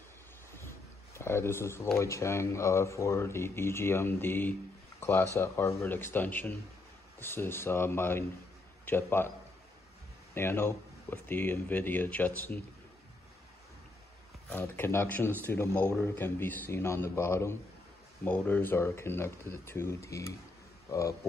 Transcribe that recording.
Hi, this is Lloyd Chang for the DGMD class at Harvard Extension. This is my JetBot Nano with the NVIDIA Jetson. The connections to the motor can be seen on the bottom. Motors are connected to the